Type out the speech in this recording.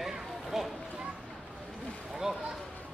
Go. Go.